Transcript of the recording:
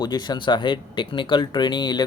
Positions आहेत. Technical training.